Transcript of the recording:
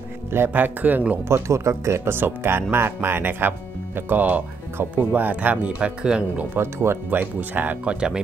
และพระเครื่องหลวงพ่อทวดก็เกิดประสบการณ์มากมายนะครับ แล้วก็เขาพูดว่าถ้ามีพระเครื่องหลวงพ่อทวดไว้บูชาก็จะไม่